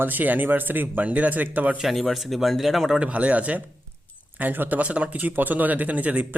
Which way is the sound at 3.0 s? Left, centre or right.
Right.